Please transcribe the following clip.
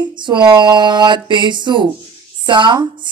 स्वाद पेश सु, सा।